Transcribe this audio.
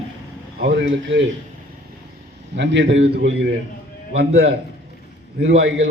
அவர்களுக்கு நன்றியை தெரிவித்துக் கொள்கிறேன். வந்த நிர்வாகிகள்.